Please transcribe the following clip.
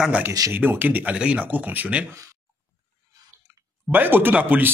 Ke Chérubin Okende alekaki na Cour constitutionnelle, baye kotuna policier.